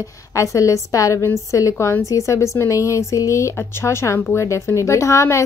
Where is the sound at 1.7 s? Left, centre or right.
Left.